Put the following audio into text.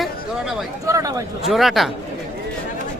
জোড়াটা।